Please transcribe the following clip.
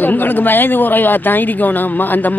உங்களுக்கு வயது குறைவாக தான் இருக்கணும். அந்த.